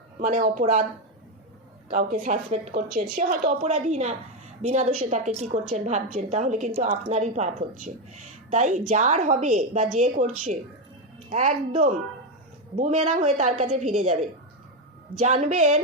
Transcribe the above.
মানে অপরাধ, কাউকে সাসপেক্ট করছেন, সে হয়তো অপরাধী না, বিনা দোষে তাকে কী করছেন ভাবছেন, তাহলে কিন্তু আপনারই পাপ হচ্ছে। তাই যার হবে বা যে করছে একদম বুমেরাং হয়ে তার কাছে ফিরে যাবে। জানবেন।